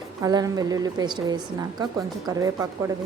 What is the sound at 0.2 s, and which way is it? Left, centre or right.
A woman's voice, centre.